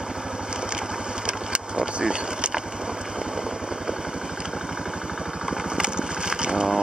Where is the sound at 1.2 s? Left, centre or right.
Right.